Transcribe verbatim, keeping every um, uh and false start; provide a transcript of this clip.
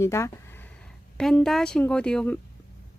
펜다 싱고디움.